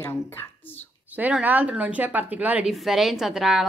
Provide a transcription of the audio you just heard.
Un cazzo. Se non altro non c'è particolare differenza tra la